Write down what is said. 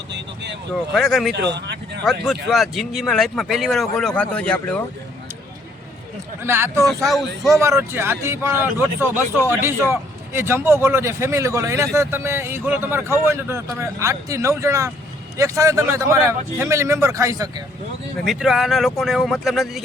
તો ખરેખર મિત્રો, અદ્ભુત સ્વાદ. જિંદગીમાં, લાઈફમાં પહેલી વાર એવો ગોલો ખાધો છે આપણે હો. અને આ તો સાવ 100 વાળો જ છે. આથી પણ 150, 200, 250 એ જમ્બો ગોલો છે, ફેમિલી ગોલો. એના સાથે તમે એ ગોલો તમારે ખાવો હોય ને તો તમે 8થી 9 જણા એક સાથે તમે તમારા ફેમિલી મેમ્બર ખાઈ શકે. મિત્રો, આના લોકોનો એવો મતલબ નથી.